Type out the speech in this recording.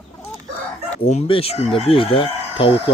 15 günde bir de tavuklar.